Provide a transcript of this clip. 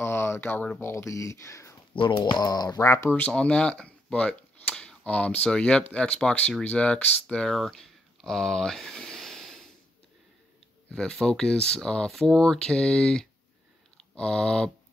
Got rid of all the little wrappers on that. But so yep, Xbox Series X there. If it focus, 4K.